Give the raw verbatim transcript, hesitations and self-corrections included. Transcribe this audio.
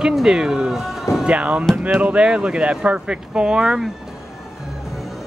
Can do. Down the middle there, look at that perfect form.